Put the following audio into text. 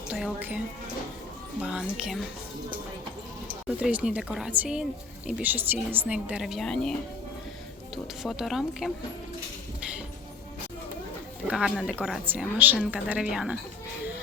Бутилки, банки. Тут різні декорації, і більшості з них дерев'яні. Тут фоторамки. Така гарна декорація, машинка дерев'яна.